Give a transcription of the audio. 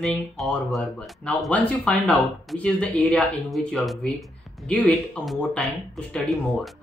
or verbal. Now once you find out which is the area in which you are weak, give it a more time to study more.